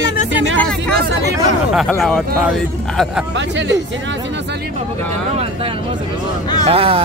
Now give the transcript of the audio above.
Si no es así, no salimos. La otra mitad. Báchele, si no es así no salimos porque te roban, está hermoso. Ah.